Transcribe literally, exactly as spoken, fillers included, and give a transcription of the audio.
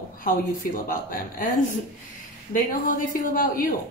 how you feel about them, and they know how they feel about you.